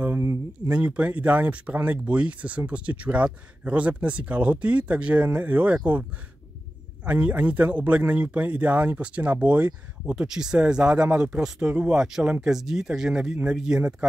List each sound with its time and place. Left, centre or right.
0.7 s speech: right
7.1 s speech: right
10.0 s speech: centre